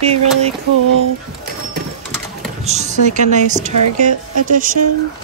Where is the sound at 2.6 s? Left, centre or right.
Centre.